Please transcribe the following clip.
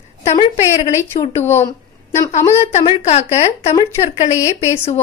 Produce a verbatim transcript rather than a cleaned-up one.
தமிழ் பெயர்களை சூட்டுவோம். நம் அமுத தமிழ் காக்க தமிழ்ச் சொற்களையே பேசுவோம்.